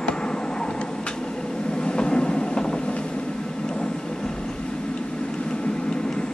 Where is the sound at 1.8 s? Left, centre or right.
Left.